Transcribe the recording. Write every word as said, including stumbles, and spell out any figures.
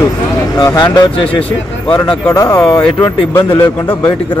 Hand over చేసేసి వారిని అక్కడ ఎటువంటి ఇబ్బంది లేకుండా బయటికి.